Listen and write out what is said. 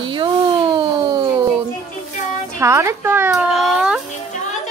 이요. 잘했어요.